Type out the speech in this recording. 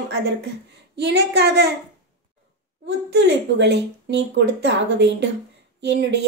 அதற்கு எனக்காக ஒத்துழைப்புகளை நீ கொடுத்து ஆக வேண்டும். என்னுடைய